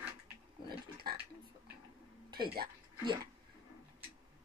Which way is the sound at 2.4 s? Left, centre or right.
Right.